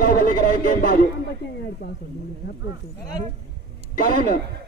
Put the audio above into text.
लेकर आए गेंदबाज करण।